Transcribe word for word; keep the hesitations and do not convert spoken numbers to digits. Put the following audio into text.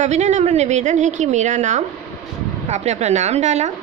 सविनय नम्र निवेदन है कि मेरा नाम, आपने अपना नाम डाला।